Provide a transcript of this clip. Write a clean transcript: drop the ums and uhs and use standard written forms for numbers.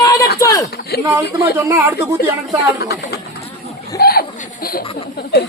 சொல். இன்னும் அழுத்தமா சொன்னா அடுத்த கூத்து எனக்கு தான் ஆடணும்.